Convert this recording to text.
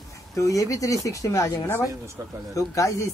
तो ये भी 360 में आ जाएगा ना भाई? उसका कलर। तो गाइस।